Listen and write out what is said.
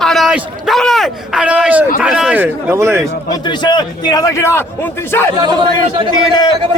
28, double 28, 28, 29-এ 3000 কিনা, 29-এ, 29, তিনে।